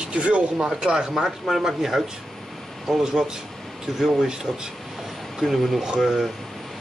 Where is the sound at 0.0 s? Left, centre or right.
Right.